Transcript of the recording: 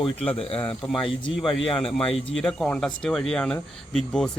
പോയിട്ടുള്ളത്. ഇപ്പം മൈജി വഴിയാണ്, മൈജിയുടെ കോണ്ടസ്റ്റ് വഴിയാണ് ബിഗ് ബോസ്.